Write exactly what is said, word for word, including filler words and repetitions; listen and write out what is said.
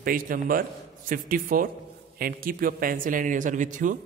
Page number fifty-four, and keep your pencil and eraser with you.